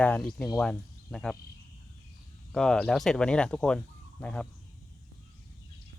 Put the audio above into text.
การอีกหนึ่งวันนะครับ ก็แล้วเสร็จวันนี้แหละทุกคนนะครับ